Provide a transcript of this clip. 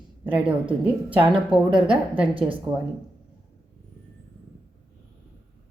Ready అవుతుంది. చాలా పౌడర్గా దంచేసుకోవాలి.